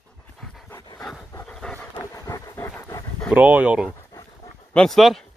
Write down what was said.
Bra, Jaro. Vänster.